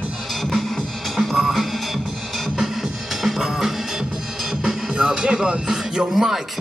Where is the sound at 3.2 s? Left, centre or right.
Centre.